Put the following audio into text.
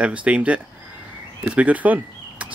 Ever steamed it. It's been good fun.